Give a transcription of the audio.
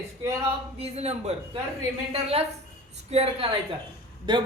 Square of this number, तर रिमाइंडरला square करायचा.